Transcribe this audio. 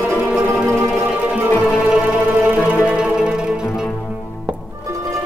(no speech)